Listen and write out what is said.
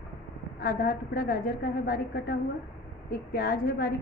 आधा टुकड़ा गाजर का है बारीक कटा हुआ, एक प्याज है बारीक।